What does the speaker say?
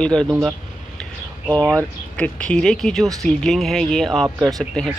कर दूंगा। और खीरे की जो सीडलिंग है ये आप कर सकते हैं।